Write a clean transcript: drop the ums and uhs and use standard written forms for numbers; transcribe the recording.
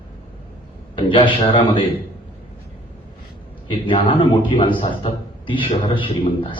पण ज्या शहरामध्ये ही ज्ञानानं मोठी माणसं असतात, ती शहरं श्रीमंत असतात.